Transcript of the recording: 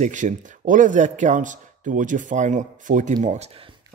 Section. All of that counts towards your final 40 marks.